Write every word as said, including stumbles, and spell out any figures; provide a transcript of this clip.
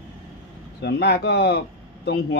ส่วนมากก็ตรงหัว